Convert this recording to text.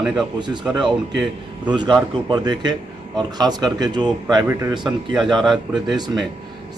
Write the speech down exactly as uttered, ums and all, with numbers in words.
का कोशिश करें और उनके रोजगार के ऊपर देखें। और ख़ास करके जो प्राइवेटाइजेशन किया जा रहा है पूरे देश में।